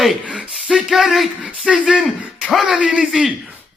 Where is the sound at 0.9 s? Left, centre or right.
Centre.